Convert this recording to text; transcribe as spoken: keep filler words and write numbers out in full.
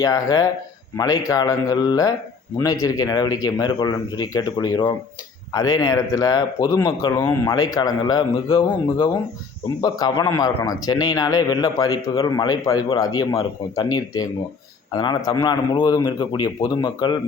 மழைக்காலங்களில் முன்னெச்சரிக்கை நடவடிக்கை மேற்கொள்ளணும்னு சொல்லி கேட்டுக்கொள்கிறோம். அதே நேரத்தில் பொதுமக்களும் மழைக்காலங்களில் மிகவும் மிகவும் ரொம்ப கவனமாக இருக்கணும். சென்னைனாலே வெள்ள பாதிப்புகள், மழை பாதிப்புகள் அதிகமாக இருக்கும், தண்ணீர் தேங்கும். அதனால் தமிழ்நாடு முழுவதும் இருக்கக்கூடிய பொதுமக்கள்.